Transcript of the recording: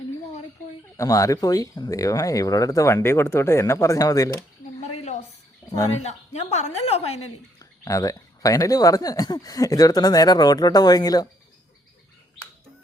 എനിക്ക് മാറിപ്പോയി. മാറിപ്പോയി. ദൈവമേ, ഇവളുടെ അടുത്ത് വണ്ടി കൊടുത്തുവിട്ട് എന്നെ പറഞ്ഞാൽ മതിയല്ലേ. മെമ്മറി ലോസ്, സാരമില്ല, ഞാൻ പറഞ്ഞല്ലോ ഫൈനലി. അതെ, ഫൈനലി പറഞ്ഞു. ഇതെടുത്തോണ്ട് നേരെ റോഡിലോട്ട് പോയെങ്കിലോ?